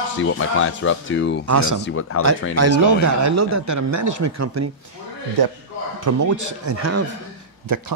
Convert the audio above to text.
See what my clients are up to. Awesome. See how their training is going. I love that. I love that a management company that promotes and have the